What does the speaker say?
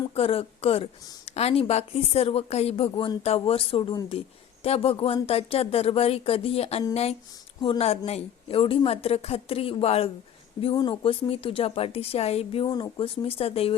कर आणि बाकी सर्व काही भगवंतावर सोडून दे. त्या भगवंताच्या दरबारी कधीही अन्याय होणार नाही, एवढी मात्र खात्री बाळग. भिवू नकोस, मी तुझ्या पाठीशी आहे. भिवू नकोस, मी सदैव.